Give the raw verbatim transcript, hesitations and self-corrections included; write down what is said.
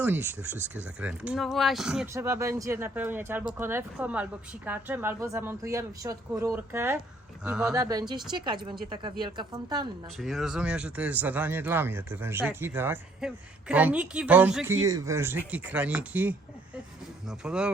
Pełnić te wszystkie zakrętki. No właśnie, trzeba będzie napełniać albo konewką, albo psikaczem, albo zamontujemy w środku rurkę i woda będzie ściekać, będzie taka wielka fontanna. Czyli rozumiem, że to jest zadanie dla mnie, te wężyki, tak? Kraniki, Pompki, wężyki. Wężyki, kraniki. No podoba.